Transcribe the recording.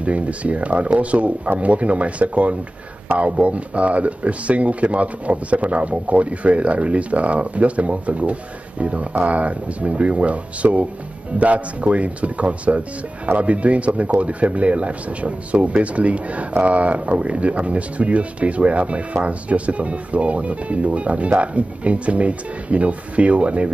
Doing this year. And also, I'm working on my second album. A single came out of the second album called Ife that I released just a month ago, you know, and it's been doing well. So that's going to the concerts, and I've been doing something called the Femileye Live Session. So basically, I'm in a studio space where I have my fans just sit on the floor on the pillow, and that intimate, you know, feel and everything.